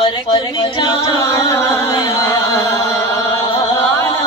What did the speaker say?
फर्क मिटाना।